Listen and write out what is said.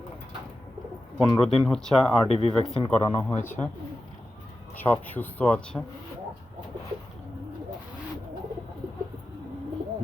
15 দিন হচ্ছে আরডিভি ভ্যাকসিন করানো হয়েছে, সব সুস্থ আছে।